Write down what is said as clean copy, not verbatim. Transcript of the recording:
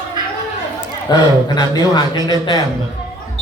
เออ ขนาดนิ้วหักยังได้แต้มอะ